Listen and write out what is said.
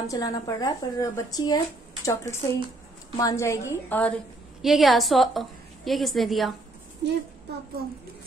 चलाना पड़ रहा है, पर बच्ची है, चॉकलेट से ही मान जाएगी। और ये क्या ये किसने दिया? ये पापा।